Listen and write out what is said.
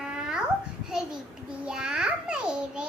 नाव Haripriya मैरे.